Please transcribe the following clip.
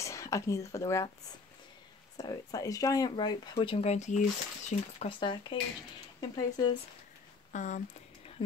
I can use it for the rats. So it's like this giant rope which I'm going to use to string across their cage in places. And